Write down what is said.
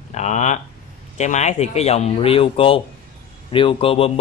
Đó, cái máy thì cái dòng Ryuko Bom.